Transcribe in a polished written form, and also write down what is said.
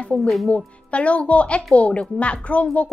iPhone 11 và logo Apple được mạ chrome vô cùng.